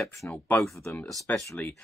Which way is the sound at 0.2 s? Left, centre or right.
Left.